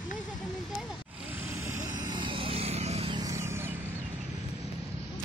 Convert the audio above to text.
Luisa Pimentel.